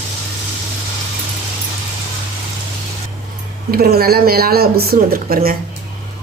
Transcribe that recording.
இங்கே பாருங்க, நல்லா மேலால் புஷ்ஷுன்னு வந்திருக்கு பாருங்க.